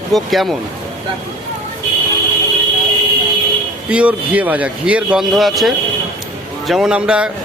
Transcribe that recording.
কেমন পিওর ঘিয়ে ভাজা, ঘিয়ের গন্ধ আছে। যেমন আমরা